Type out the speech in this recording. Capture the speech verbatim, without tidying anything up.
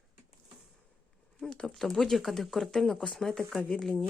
Ну, тобто будь-яка декоративна косметика від лінійки.